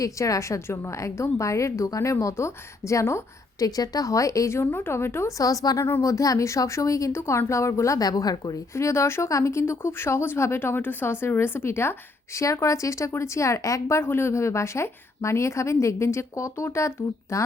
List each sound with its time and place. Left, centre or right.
0.0 s a woman's voice: left
3.6 s a woman's voice: left
4.5 s speech: left
5.4 s a woman's voice: left
7.9 s a woman's voice: left
8.7 s a woman's voice: left